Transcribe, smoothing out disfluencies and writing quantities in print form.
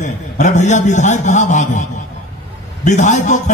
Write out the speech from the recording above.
अरे भैया, विधायक कहाँ भागे? विधायक को।